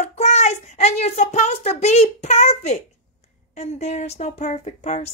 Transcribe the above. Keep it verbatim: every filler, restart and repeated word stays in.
Christ, and you're supposed to be perfect. And there's no perfect person.